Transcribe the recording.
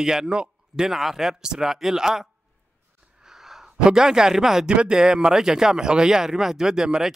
Deegaano dhinaca reer Israa'iil ah. Hogaanka arrimaha dibadda ee Maraykanka ama xogayaha arrimaha dibadda ee Maraykanka.